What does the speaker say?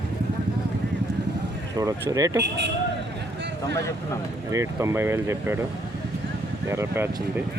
చూడొచ్చు. రేటు? 90 చెప్తున్నాం. రేటు 90,000 చెప్పాడు. ఎర్ర ప్యాచ్ ఉంది.